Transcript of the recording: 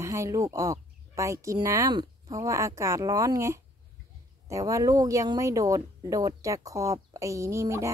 ให้ลูกออกไปกินน้ำเพราะว่าอากาศร้อนไง แต่ว่าลูกยังไม่โดดจากขอบไอ้นี่ไม่ได้